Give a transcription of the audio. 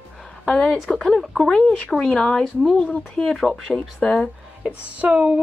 And then it's got kind of greyish green eyes, more little teardrop shapes there. It's so